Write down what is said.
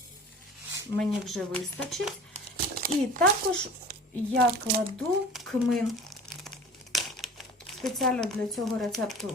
Мені вже вистачить. І також я кладу кмин. Спеціально для цього рецепту.